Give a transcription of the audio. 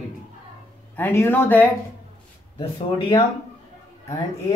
And you know that the sodium and